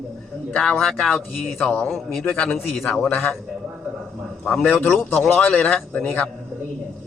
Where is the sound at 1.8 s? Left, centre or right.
Centre.